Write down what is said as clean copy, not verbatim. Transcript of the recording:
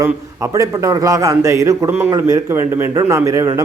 அப்படிப்பட்டவர்களாக அந்த இரு குடும்பங்களும் இருக்க வேண்டும் என்றும் நாம் இறைவனிடம்.